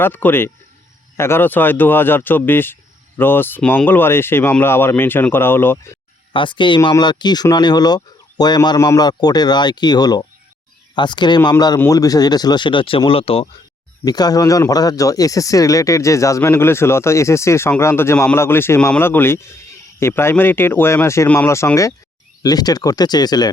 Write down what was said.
হঠাৎ করে 11/6/2024 রোজ মঙ্গলবারে সেই মামলা আবার মেনশন করা হলো। আজকে এই মামলার কী শুনানি হলো, ওএমআর মামলার কোর্টের রায় কী হলো? আজকের এই মামলার মূল বিষয় যেটা ছিল সেটা হচ্ছে মূলত বিকাশ রঞ্জন ভট্টাচার্য এসএসসি রিলেটেড যে জাজমেন্টগুলি ছিল, অর্থাৎ এসএসসির সংক্রান্ত যে মামলাগুলি, সেই মামলাগুলি এই primary TET OMR মামলার সঙ্গে লিস্টেড করতে চেয়েছিলেন।